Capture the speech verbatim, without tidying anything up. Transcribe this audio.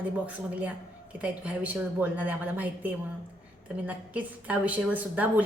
बॉक्समध्ये लिहा की ताई, तू ह्या विषयावर बोलणार आहे, आम्हाला माहिती आहे म्हणून. तर मी नक्कीच त्या विषयावर सुद्धा बोलेन.